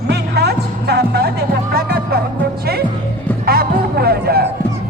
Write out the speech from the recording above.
মিনহাজ মোহাম্মদ এবং প্ল্যাকার্ড বহন করছে আবু হুরায়রা।